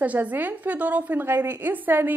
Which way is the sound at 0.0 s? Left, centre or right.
Right.